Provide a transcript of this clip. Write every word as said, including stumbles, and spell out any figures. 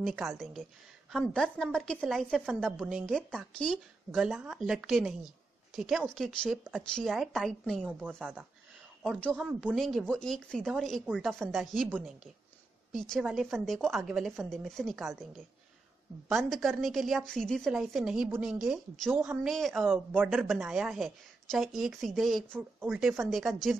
निकाल देंगे। हम दस नंबर की सिलाई से फंदा बुनेंगे ताकि गला लटके नहीं, ठीक है, उसकी एक शेप अच्छी आए, टाइट नहीं हो बहुत ज़्यादा। और जो हम बुनेंगे वो एक सीधा और एक उल्टा फंदा ही बुनेंगे। पीछे वाले फंदे को आगे वाले फंदे में से निकाल देंगे। बंद करने के लिए आप सीधी सिलाई से नहीं बुनेंगे। जो हमने बॉर्डर बनाया है, चाहे एक सीधे एक उल्टे फंदे का जिस।